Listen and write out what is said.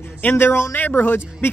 in their own neighborhoods.